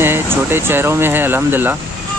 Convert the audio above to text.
छोटे शहरों में है अल्हम्दुलिल्लाह।